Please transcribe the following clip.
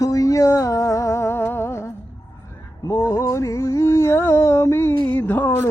থুইয়া মরি আমি ধড়।